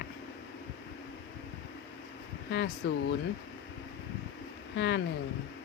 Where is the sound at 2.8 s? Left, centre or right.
Left.